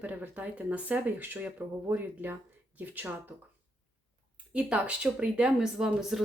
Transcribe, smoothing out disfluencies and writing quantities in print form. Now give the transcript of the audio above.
Перевертайте на себе, якщо я проговорю для дівчаток. І так, що прийде, ми з вами.